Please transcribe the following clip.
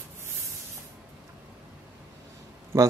Vâng.